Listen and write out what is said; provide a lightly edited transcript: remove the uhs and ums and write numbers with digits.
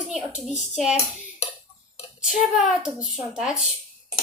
Później oczywiście trzeba to posprzątać.